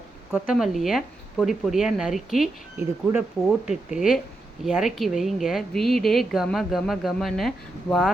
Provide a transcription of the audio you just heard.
கொத்தமல்லியை பொடி பொடியாக நறுக்கி இது கூட போட்டுட்டு இறக்கி வைங்க. வீடே கம கம கமன்னு.